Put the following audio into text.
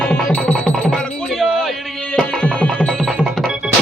உங்களை கூடியோ இடுகிலையே.